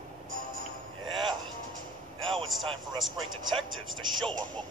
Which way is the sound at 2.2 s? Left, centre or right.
Right.